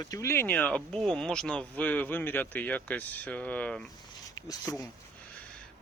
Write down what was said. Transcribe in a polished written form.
Сопротивлення, або можна виміряти якось струм.